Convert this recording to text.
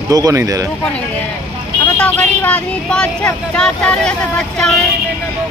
दो को नहीं दे रहे। दो को नहीं दे रहे। अब बताओ गरीब आदमी 5, 6, 4, 4 जैसे बच्चा है।